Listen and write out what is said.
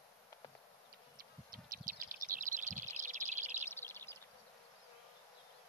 (no speech)